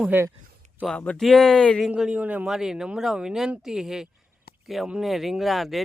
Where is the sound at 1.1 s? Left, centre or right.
Centre.